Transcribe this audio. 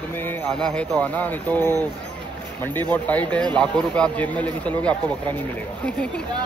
में आना है तो आना, नहीं तो मंडी बहुत टाइट है। लाखों रुपए आप जेब में लेके चलोगे, आपको बकरा नहीं मिलेगा।